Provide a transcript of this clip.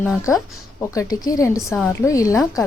ఒకటికి 2 సార్లు ఇలా.